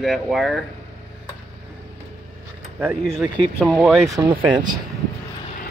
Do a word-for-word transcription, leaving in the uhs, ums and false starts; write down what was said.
That wire, that usually keeps them away from the fence.